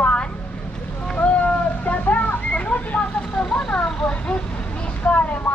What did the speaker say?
Ani. De-abia în ultima săptămână am văzut mișcare.